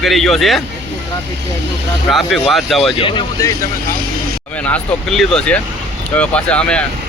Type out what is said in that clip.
કરી ગયો છે. ટ્રાફિક વાત જવા જો. અમે નાસ્તો કરી લીધો છે, હવે પાછા અમે.